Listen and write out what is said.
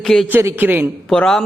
எச்சரிக்கிறேன்.